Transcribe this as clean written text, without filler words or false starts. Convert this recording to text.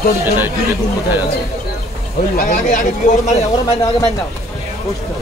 সেটা একটু দেখুন কোথায় আছে।